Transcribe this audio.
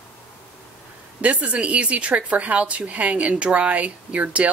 This is an easy trick for how to hang and dry your dill.